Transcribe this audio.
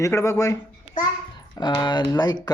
इकडे बघ बाई. लाईक.